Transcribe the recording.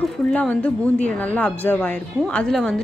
ஃபுல்லாக வந்து பூந்தியில் நல்லா அப்சர்வ் ஆகிருக்கும். அதில் வந்து.